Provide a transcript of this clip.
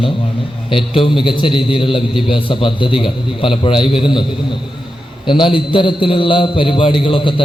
ഏറ്റവും മികച്ച രീതിയിലുള്ള വിദ്യാഭ്യാസ പദ്ധതികൾ പലപ്പോഴായി വരുന്നത്. എന്നാൽ ഇത്തരത്തിലുള്ള പരിപാടികളൊക്കെ.